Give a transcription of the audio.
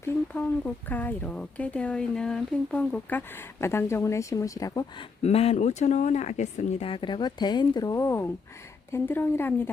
핑퐁국화 이렇게 되어 있는 핑퐁국화 마당정원에 심으시라고 15,000원 하겠습니다. 그리고 덴드롱이랍니다.